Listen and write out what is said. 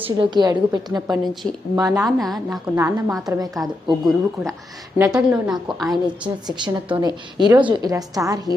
ఇండస్ట్రీలోకి అడుగుపెట్టినప్పటి నుంచి మా నాన్న నాకు నాన్న మాత్రమే కాదు, ఓ గురువు కూడా. నటనలో నాకు ఆయన ఇచ్చిన శిక్షణతోనే ఈరోజు ఇలా స్టార్.